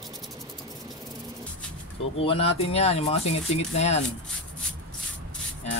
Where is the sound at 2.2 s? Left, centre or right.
Centre.